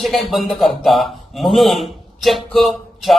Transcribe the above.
काय बंद करता? म्हणून चक्क.